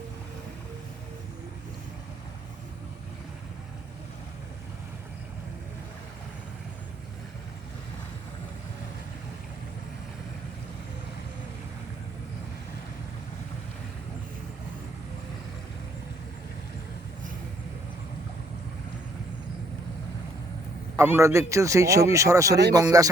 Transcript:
আপনারা দেখছেন সেই ছবি সরাসরি গঙ্গা।